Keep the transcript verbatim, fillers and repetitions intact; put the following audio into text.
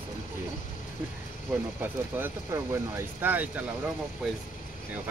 Que, bueno, pasó todo esto, pero bueno, ahí está, ahí está la broma, pues.